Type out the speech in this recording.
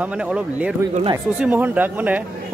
মানে অলপ লেট হৈ গ'ল নাই। শশী মোহন দাক মানে।